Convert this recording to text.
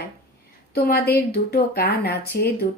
তোমাদের দুটো কান আছে, দুটো।